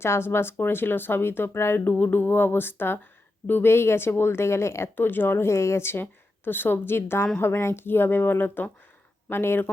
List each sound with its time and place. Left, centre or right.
0.0 s a woman's voice: left